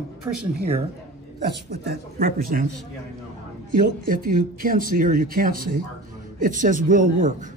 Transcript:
Person here, that's what that represents. If you can see or you can't see, it says will work.